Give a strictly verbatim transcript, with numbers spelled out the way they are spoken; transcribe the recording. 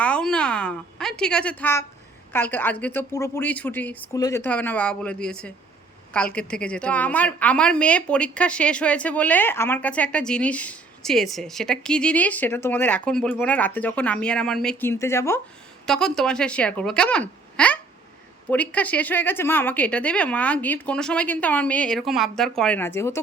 দাও না। হ্যাঁ ঠিক আছে থাক, কালকে, আজকে তো পুরোপুরি ছুটি, স্কুলেও যেতে হবে না, বাবা বলে দিয়েছে কালকের থেকে যেতে। আমার আমার মেয়ে পরীক্ষা শেষ হয়েছে বলে আমার কাছে একটা জিনিস চেয়েছে, সেটা কি জিনিস সেটা তোমাদের এখন বলবো না, রাতে যখন আমি আর আমার মেয়ে কিনতে যাব তখন তোমার সাথে শেয়ার করবো, কেমন? হ্যাঁ, পরীক্ষা শেষ হয়ে গেছে, মা আমাকে এটা দেবে, মা গিফট। কোনো সময় কিন্তু আমার মেয়ে এরকম আবদার করে না, যেহেতু।